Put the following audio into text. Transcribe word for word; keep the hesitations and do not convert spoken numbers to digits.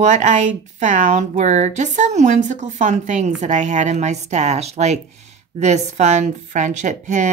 What I found were just some whimsical fun things that I had in my stash, like this fun friendship pin.